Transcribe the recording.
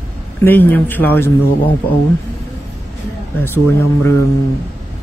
នេះខ្ញុំឆ្លើយសំណួរបងប្អូនដែលសួរខ្ញុំរឿង។